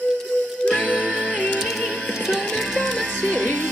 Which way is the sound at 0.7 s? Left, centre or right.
Left.